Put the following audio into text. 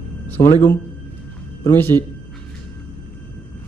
Assalamualaikum. Permisi.